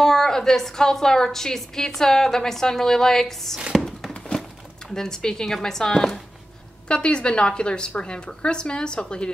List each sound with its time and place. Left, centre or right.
0.0 s a woman's voice: centre
3.7 s a sound: centre
4.4 s speech: centre